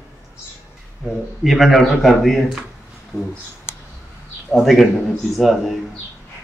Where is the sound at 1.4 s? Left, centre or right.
Centre.